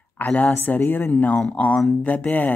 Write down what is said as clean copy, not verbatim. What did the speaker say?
على سرير النوم، on the bed.